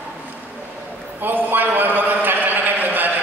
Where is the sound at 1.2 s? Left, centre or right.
Right.